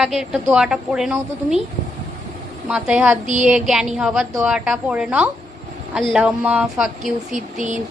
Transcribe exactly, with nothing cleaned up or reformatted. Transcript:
আগে একটা দোয়াটা পড়ে নাও তো তুমি, মাথায় হাত দিয়ে জ্ঞানী হবার দোয়াটা পড়ে নাও। আল্লাহুম্মা ফাক্কিহু ফিদ্দিন।